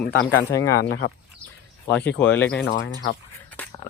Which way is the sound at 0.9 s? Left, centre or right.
Left.